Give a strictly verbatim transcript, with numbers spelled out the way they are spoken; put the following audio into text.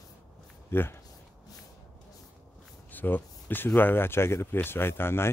Yeah. So this is why we are trying to get the place right and nice.